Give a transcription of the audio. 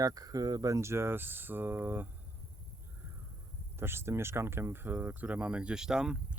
Jak będzie też z tym mieszkankiem, które mamy gdzieś tam.